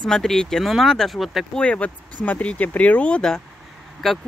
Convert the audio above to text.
Смотрите, ну надо же вот такое вот, смотрите, природа.